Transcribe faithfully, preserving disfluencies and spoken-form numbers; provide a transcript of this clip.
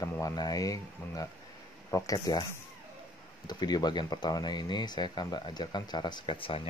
Mewarnai roket ya. Untuk video bagian pertama ini saya akan ajarkan cara sketsanya.